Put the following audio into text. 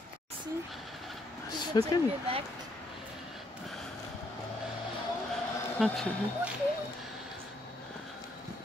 Ist wirklich? Weg. Okay.